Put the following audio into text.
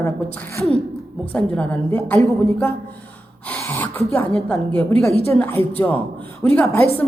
알았고 참 목사인 줄 알았는데 알고 보니까 그게 아니었다는 게 우리가 이제는 알죠. 우리가 말씀.